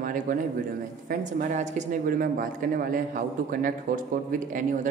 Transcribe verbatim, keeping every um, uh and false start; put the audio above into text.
हमारे को नए वीडियो में। फ्रेंड्स, हमारे आज के इस नए वीडियो में हम बात करने वाले हैं how to connect hotspot with any other.